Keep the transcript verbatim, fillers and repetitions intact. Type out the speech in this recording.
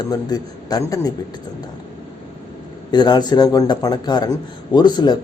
தண்டனை பெற்று தந்தார். இதனால் சினங்கொண்ட பணக்காரன் ஒரு சில.